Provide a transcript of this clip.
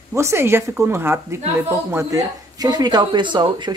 Você já ficou no rato de comer pão com manteiga? Deixa eu explicar o pessoal.